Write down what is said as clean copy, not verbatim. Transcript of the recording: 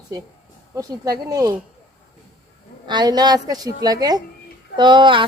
ও শীত লাগেনি? আর না আজকে শীত লাগে তো।